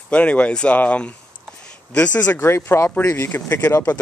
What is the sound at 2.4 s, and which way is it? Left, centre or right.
Speech, left.